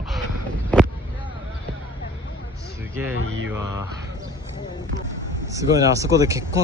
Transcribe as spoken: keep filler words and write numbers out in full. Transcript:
すげえいいわ。すごいな、あそこで結婚。